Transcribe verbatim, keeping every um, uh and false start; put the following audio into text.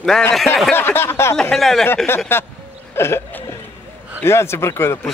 Ne, ne, ne, ne, ne. I on će brkove da pusti.